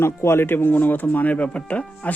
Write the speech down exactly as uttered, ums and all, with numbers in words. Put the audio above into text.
Quality এবং গুণগত মানের ব্যাপারটা।